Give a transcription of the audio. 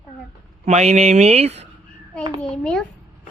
My name is. My name is.